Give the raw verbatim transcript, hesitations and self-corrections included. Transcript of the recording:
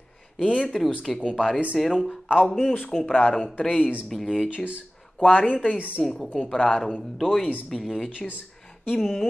Entre os que compareceram, alguns compraram três bilhetes, quarenta e cinco compraram dois bilhetes e